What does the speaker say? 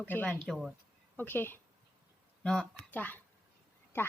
ไปบ้านโจทย์ โอเค เนาะ จ้ะ จ้ะ